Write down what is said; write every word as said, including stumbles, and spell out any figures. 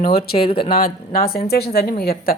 నోరు చేదు, నా నా సెన్సేషన్స్ అన్నీ మీకు చెప్తా.